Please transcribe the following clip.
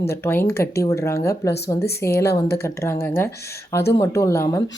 இந்த ட்வைன் கட்டி விடுறாங்க. ப்ளஸ் வந்து சேலை வந்து கட்டுறாங்கங்க. அது மட்டும் இல்லாமல்.